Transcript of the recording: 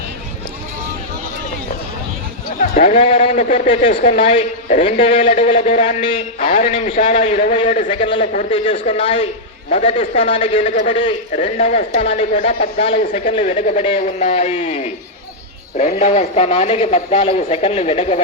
10వ రౌండ్ పూర్తి చేసుకున్నాయి. 2000 అడుగుల దూరాన్ని 6 నిమిషాల 27 సెకండ్లలో పూర్తి చేసుకున్నాయి. మొదటి స్థానానికి వెనుకబడి రెండవ స్థానానికి కూడా 14 సెకండ్లు వెనుకబడే ఉన్నాయి. రెండవ స్థానానికి 14 సెకండ్లు వెనుకబడి.